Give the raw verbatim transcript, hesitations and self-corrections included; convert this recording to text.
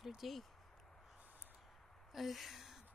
Людей. Эх.